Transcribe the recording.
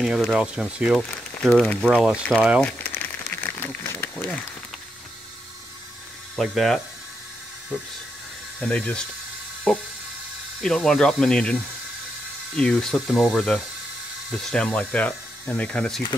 Any other valve stem seal. They're an umbrella style. I can open that up for you. Like that. Oops. And they just, oh, you don't want to drop them in the engine. You slip them over the stem like that, and they kind of seat